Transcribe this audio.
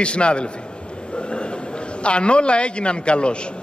Συνάδελφοι, αν όλα έγιναν καλώς.